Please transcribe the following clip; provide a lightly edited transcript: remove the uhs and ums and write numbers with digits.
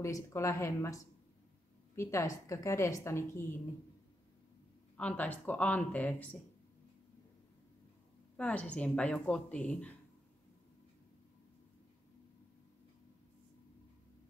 Tulisitko lähemmäs? Pitäisitkö kädestäni kiinni? Antaisitko anteeksi? Pääsisinpä jo kotiin.